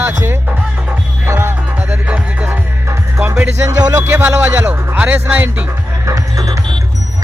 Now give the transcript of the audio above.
আছে, তাদেরকে আমি জিজ্ঞাসা, কম্পিটিশন যে হলো, কে ভালো বাজালো? RS 90।